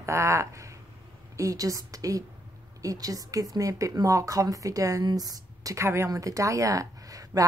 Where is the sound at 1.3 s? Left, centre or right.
Right.